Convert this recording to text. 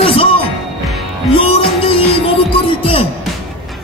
그래서 요람쟁이 머뭇거릴 때.